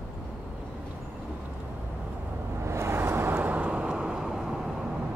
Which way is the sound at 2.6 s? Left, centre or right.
Right.